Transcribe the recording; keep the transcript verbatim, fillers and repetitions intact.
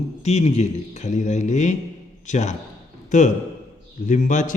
तीन गेले, खाली राहिले चार. तर लिंबाची.